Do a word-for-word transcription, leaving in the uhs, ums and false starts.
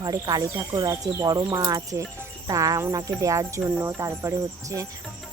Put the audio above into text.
ঘরে কালী ঠাকুর আছে, বড় মা আছে, তা ওনাকে দেওয়ার জন্য। তারপরে হচ্ছে।